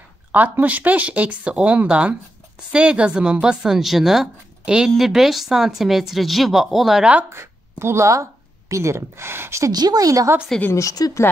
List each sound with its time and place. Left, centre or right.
0.3 s a woman's voice: right; by 7.1 s centre
7.2 s speech: right
9.7 s speech: right
10.7 s speech: left